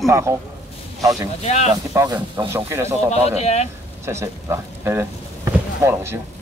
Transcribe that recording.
100块，头前，来，去包起来，用上紧的速度包起来，谢谢，来，那个莫龙收。